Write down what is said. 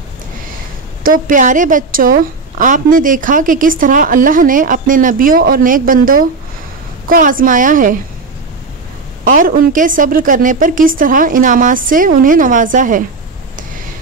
तो प्यारे बच्चों, आपने देखा कि किस तरह अल्लाह ने अपने नबियों और नेक बंदों को आज़माया है और उनके सब्र करने पर किस तरह इनामात से उन्हें नवाजा है।